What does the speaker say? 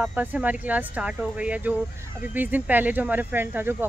वापस से हमारी क्लास स्टार्ट हो गई है। जो अभी 20 दिन पहले जो हमारे फ्रेंड था जो